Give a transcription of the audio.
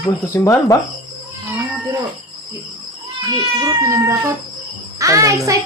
Sa simbahan ba? Ah, pero di siguro na yung dapat. Ah, excited.